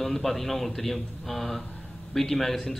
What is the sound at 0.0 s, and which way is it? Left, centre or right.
A man's voice, centre.